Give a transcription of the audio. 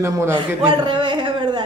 Enamorado? ¿Qué O al revés, es verdad.